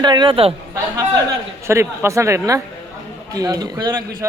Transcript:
তো শরীফ 5 টার্গেট না কি? দুঃখজনক বিষয়।